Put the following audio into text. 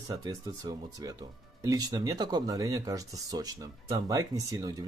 Соответствует своему цвету. Лично мне такое обновление кажется сочным. Сам байк не сильно удивляет.